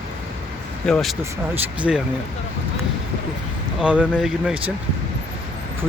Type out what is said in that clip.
Yavaş dur. Ha, ışık bize yanıyor. AVM'ye girmek için.